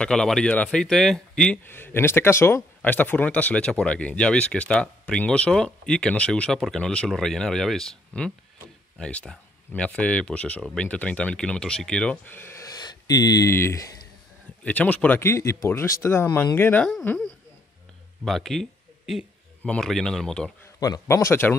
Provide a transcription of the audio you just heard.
Saca la varilla del aceite y en este caso a esta furgoneta se le echa por aquí. Ya veis que está pringoso y que no se usa porque no le suelo rellenar, ya veis. Ahí está. Me hace, pues eso, 20-30 mil kilómetros si quiero. Y echamos por aquí y por esta manguera va aquí y vamos rellenando el motor. Bueno, vamos a echar